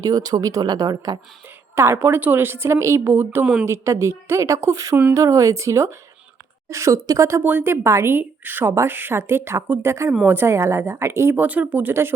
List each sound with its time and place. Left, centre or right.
0.0 s speech: right
1.7 s speech: right
3.4 s a woman's voice: centre
3.7 s speech: right
7.4 s a woman's voice: right